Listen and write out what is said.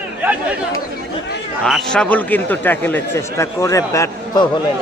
আশরাফুল কিন্তু ট্যাকেলের চেষ্টা করে ব্যর্থ হলেন।